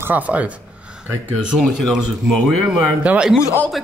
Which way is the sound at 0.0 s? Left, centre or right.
Centre.